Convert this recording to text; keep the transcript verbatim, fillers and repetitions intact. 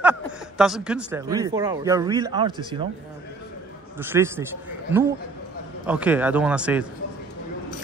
Das sind Künstler. Real, twenty-four hours. Yeah, real artist, you know? Du schläfst nicht. No. Okay, I don't wanna say it.